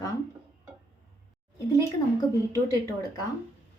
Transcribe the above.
ഇതിലേക്ക് നമുക്ക് ബീട്രൂട്ട് ഇട്ട് കൊടുക്കാം.